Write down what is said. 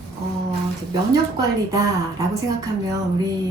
면역 관리다라고 생각하면 우리